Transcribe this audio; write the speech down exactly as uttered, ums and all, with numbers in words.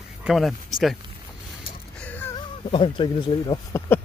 Come on then, let's go. I'm taking his lead off.